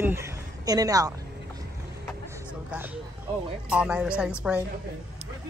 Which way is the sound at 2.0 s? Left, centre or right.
Centre.